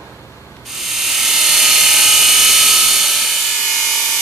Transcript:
(no speech)